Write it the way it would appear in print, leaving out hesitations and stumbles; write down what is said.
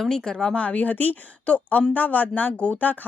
ઉજવણી કરવામાં આવી હતી. તો અમદાવાદના ગોતા.